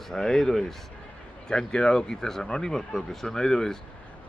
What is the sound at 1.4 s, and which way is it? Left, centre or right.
Speech, left.